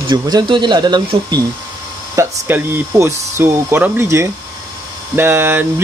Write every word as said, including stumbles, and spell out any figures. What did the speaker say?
Macam tu je lah dalam Shopee. Tak sekali post. So korang beli je dan beli.